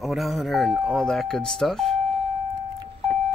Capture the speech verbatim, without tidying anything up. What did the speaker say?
Odometer and all that good stuff.